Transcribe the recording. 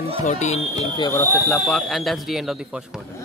13 in favor of Chetla Park, and that's the end of the first quarter.